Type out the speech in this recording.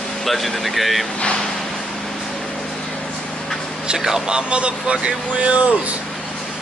Legend in the game. Check out my motherfucking wheels.